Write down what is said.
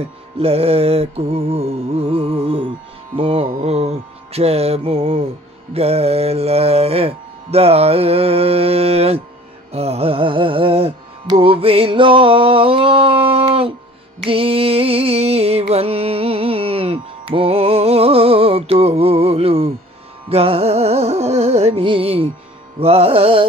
మోక్షము గలదా. భువిలో జీవన్ మోక్తులు గాని.